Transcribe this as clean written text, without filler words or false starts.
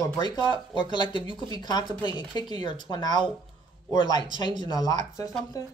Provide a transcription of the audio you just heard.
A breakup or collective, you could be contemplating kicking your twin out or like changing the locks or something.